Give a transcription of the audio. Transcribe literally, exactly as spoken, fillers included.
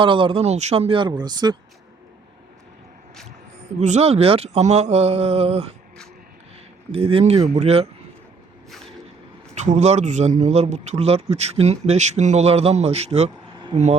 Mağaralardan oluşan bir yer burası. Güzel bir yer ama eee, dediğim gibi buraya turlar düzenliyorlar. Bu turlar üç bin beş bin dolardan başlıyor. Bu.